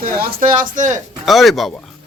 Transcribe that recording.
আস্তে আস্তে। আরে বাবা।